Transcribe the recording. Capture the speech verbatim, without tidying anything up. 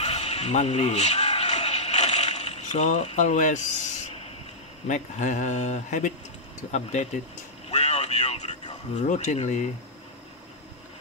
monthly. So always make a habit to update it Where are the Elder Gods? routinely.